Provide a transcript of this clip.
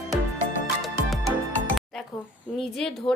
দেখো নিজে ধরে।